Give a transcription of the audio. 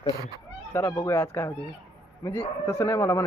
तर चला बघूया आज काय होते. म्हणजे तसं नाही मला.